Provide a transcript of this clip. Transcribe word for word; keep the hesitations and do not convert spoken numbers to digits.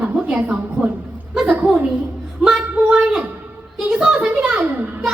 พวกแกสองคนเมื่อสักครู่นี้หมัดมวยเนี่ยยังจะสู้ฉันไม่ได้เลย